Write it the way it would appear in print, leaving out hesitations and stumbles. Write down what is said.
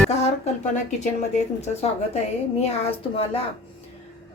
नमस्कार, कल्पना किचनमध्ये तुमचं स्वागत आहे. मी आज तुम्हाला